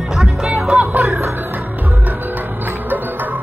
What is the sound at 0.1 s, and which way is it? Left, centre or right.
Music, centre.